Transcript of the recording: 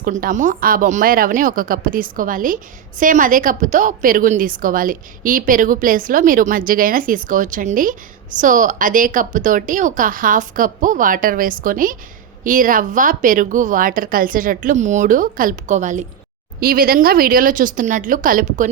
తీసుకుంటాము. ఆ బొంబాయి రవ్వని ఒక కప్పు తీసుకోవాలి. సేమ్ అదే కప్పుతో పెరుగుని తీసుకోవాలి. ఈ పెరుగు ప్లేస్లో మీరు మజ్జిగైనా తీసుకోవచ్చండి. సో అదే కప్పుతోటి ఒక half cup water వేసుకొని ఈ రవ్వ పెరుగు వాటర్ కలిసేటట్లు మూడు కలుపుకోవాలి. ఈ విధంగా వీడియోలో చూస్తున్నట్లు కలుపుకొని.